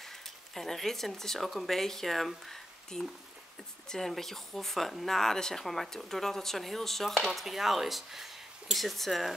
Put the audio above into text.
En een rits. En het is ook een beetje, het zijn een beetje grove naden, zeg maar. Maar doordat het zo'n heel zacht materiaal is, is het